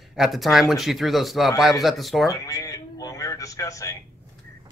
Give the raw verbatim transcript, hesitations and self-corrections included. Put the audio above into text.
At the time when she threw those uh, Bibles at the store? When we when we were discussing.